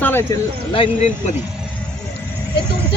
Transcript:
चालायचे लाईन लेंथमध्ये. हे तुमचं.